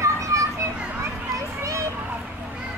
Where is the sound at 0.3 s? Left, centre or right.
Right.